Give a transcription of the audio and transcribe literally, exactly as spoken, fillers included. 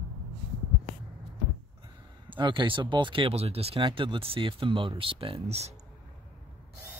Okay, so both cables are disconnected. Let's see if the motor spins.